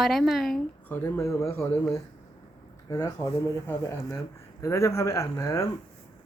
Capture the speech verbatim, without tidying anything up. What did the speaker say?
ได้ไหม ขอได้ไหมมาม่าขอได้ไหม ดาดาขอได้ไหมจะพาไปอาบน้ำดาดาจะพาไปอาบน้ำ